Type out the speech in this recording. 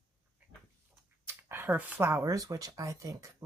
Her flowers, which I think